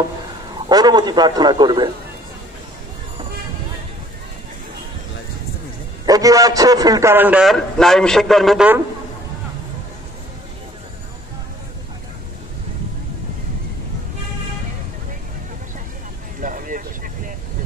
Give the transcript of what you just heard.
অনুমতি প্রার্থনা করবে। এগিয়ে আছে ফিল্ড কমান্ডার নাইম শিকদার মৃদুল।